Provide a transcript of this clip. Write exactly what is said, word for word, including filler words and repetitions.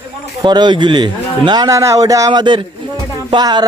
পরে ওইগুলি। না না না, ওইটা আমাদের পাহাড়।